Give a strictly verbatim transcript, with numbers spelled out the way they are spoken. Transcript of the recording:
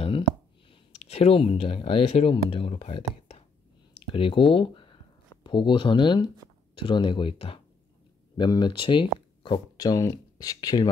새로운 문장, 아예 새로운 문장으로 봐야 되겠다. 그리고 보고서는 드러내고 있다. 몇몇의 걱정시킬.